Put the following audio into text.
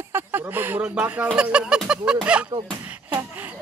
Murag baka. Guyod sa ikog.